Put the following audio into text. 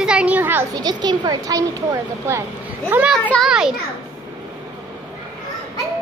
This is our new house. We just came for a tiny tour of the plant. Come outside.